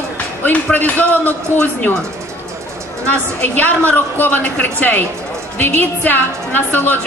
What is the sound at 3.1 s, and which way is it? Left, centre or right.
A woman's voice, left.